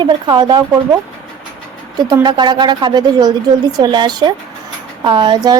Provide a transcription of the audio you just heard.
এবার খাওয়া দাওয়া করবো। তো তোমরা কারা কারা খাবে তো জলদি জলদি চলে আসে। আর যারা।